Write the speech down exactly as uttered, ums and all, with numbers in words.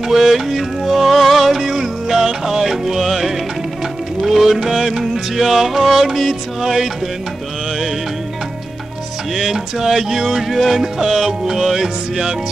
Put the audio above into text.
为我流浪海外，不能叫你再等待。现在有人和我相。